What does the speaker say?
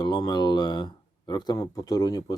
Lommel rok temu po Toruniu, po